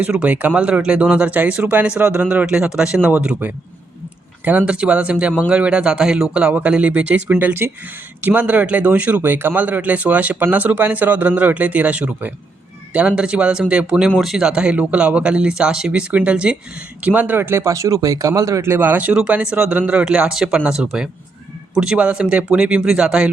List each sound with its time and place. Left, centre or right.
0.0 s a man's voice: centre
17.1 s speech: right
18.6 s a man's voice: right